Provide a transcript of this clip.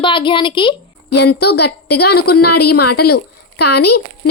భాగ్యానికి? ఎంతో గట్టిగా అనుకున్నాడు ఈ మాటలు. కానీ.